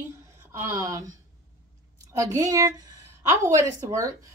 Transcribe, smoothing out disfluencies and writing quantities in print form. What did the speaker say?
Again, I will wear this to work.